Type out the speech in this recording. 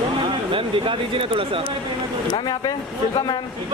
Ma'am दिखा दीजिए ना थोड़ा सा। मैम यहाँ पे शिल्पा मैम।